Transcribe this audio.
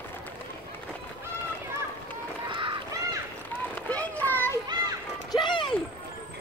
Finlay! G!